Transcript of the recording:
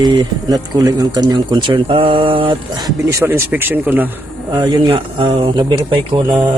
Not cooling ang kanyang concern. At visual inspection ko na, yun nga, na-verify ko na.